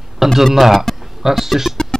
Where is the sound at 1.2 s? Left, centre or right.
Centre.